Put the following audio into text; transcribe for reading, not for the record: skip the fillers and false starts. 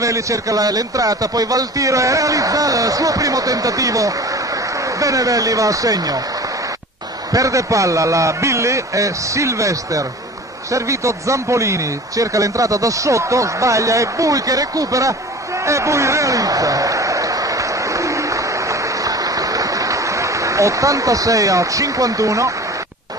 Benevelli cerca l'entrata, poi va al tiro e realizza il suo primo tentativo. Benevelli va a segno. Perde palla la Billy e Sylvester. Servito Zampolini, cerca l'entrata da sotto, sbaglia e Bui che recupera e Bui realizza. 86-51.